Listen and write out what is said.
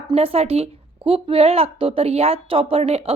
कापण्यासाठी खूप वेळ लागतो, तर या चॉपरने.